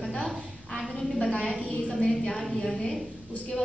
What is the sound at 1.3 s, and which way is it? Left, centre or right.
Speech, left.